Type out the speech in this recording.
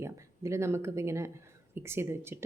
ഇതിൽ നമുക്കിപ്പോൾ ഇങ്ങനെ ഫിക്സ് ചെയ്ത് വെച്ചിട്ട്.